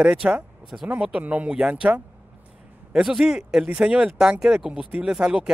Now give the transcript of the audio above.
Estrecha, o sea, es una moto no muy ancha. Eso sí, el diseño del tanque de combustible es algo que